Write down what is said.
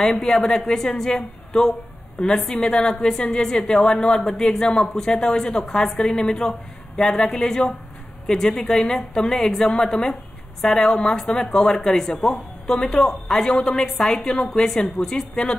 IMP આ બધા question છે. તો નરસિંહ મહેતાના ક્વેશ્ચન જે છે તે અવારનવાર બધી એક્ઝામમાં પૂછાતા હોય છે, તો ખાસ કરીને મિત્રો યાદ રાખી લેજો કે જેથી કરીને તમને એક્ઝામમાં તમે સારા એવા માર્ક્સ તમે કવર કરી શકો. તો મિત્રો, આજે હું તમને એક સાહિત્યનો ક્વેશ્ચન પૂછીશ, તેનો